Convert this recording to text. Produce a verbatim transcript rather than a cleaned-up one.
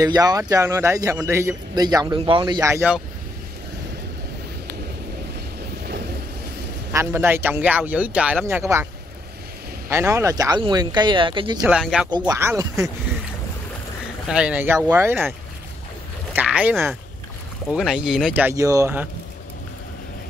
Đều do hết trơn luôn, để giờ mình đi đi vòng đường bon đi dài vô. Anh bên đây trồng rau dữ trời lắm nha các bạn. Phải nói là chở nguyên cái cái chiếc xe lan rau củ quả luôn. Đây này rau quế này, cải nè. Ủa cái này gì nữa trời, dừa hả?